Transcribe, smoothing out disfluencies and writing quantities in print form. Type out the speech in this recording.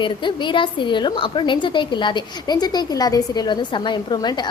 இருக்கு. வீரா சீரியலும் அப்புறம் நெஞ்சத்தை கில்லாதே சீரியல் வந்து செம்ம இம்ப்ரூவ்மெண்ட்.